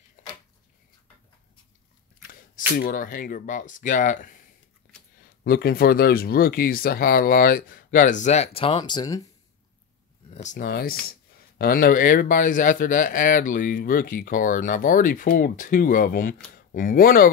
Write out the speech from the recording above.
See what our hanger box got. Looking for those rookies to highlight. Got a Zach Thompson. That's nice. I know everybody's after that Adley rookie card, and I've already pulled two of them. One of